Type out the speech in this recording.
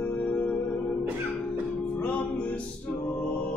From the storm.